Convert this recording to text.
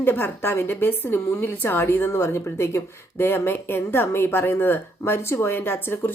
എന്റെ ഭർത്താവിന്റെ ബസ്സിന് മുന്നിൽ ചാടിയതെന്ന് പറഞ്ഞപ്പോഴത്തേക്കും, ദേ അമ്മേ, എന്താ അമ്മ ഈ പറയുന്നത്? മരിച്ചുപോയ എന്റെ അച്ഛനെക്കുറിച്ച്.